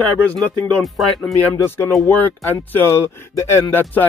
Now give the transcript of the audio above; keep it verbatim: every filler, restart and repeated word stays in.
Subscribers, nothing don't frighten me. I'm just gonna work until the end of time.